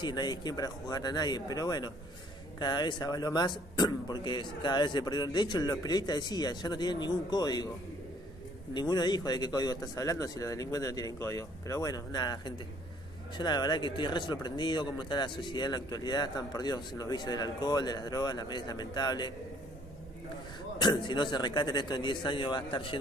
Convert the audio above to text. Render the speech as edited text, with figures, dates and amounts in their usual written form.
Nadie es quien para juzgar a nadie, pero bueno, cada vez se avaló más porque cada vez se perdieron. De hecho, los periodistas decían, ya no tienen ningún código. Ninguno dijo de qué código estás hablando si los delincuentes no tienen código. Pero bueno, nada, gente. Yo la verdad que estoy re sorprendido cómo está la sociedad en la actualidad. Están perdidos en los vicios del alcohol, de las drogas, es lamentable. Si no se rescatan esto en 10 años va a estar lleno.